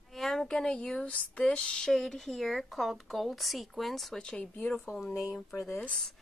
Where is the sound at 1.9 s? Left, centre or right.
Centre.